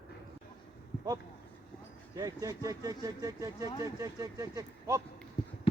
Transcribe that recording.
Hop. Çek çek çek çek çek çek çek çek çek çek çek çek çek. Hop.